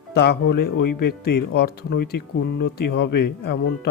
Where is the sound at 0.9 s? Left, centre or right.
Left.